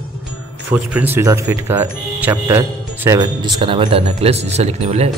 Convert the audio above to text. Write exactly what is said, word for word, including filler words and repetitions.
Footprints without feet का chapter seven, जिसका नाम है the necklace, जिसे लिखने वाले।